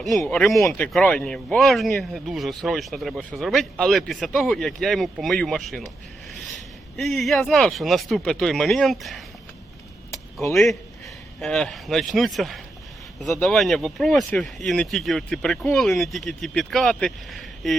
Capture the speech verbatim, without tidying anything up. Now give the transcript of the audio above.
Ну, ремонти крайні важні, дуже срочно треба все зробити, але після того, як я йому помию машину. І я знав, що наступить той момент, коли е, почнуться задавання вопросів, і не тільки ці приколи, не тільки ті підкати. І